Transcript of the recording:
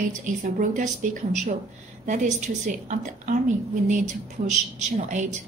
8 is a rotor speed control. That is to say, after arming, we need to push channel 8.